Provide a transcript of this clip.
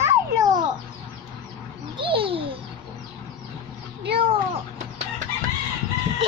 Alo. Di. Do.